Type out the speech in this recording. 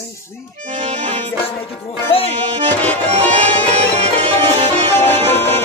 Yes, make it. Hey!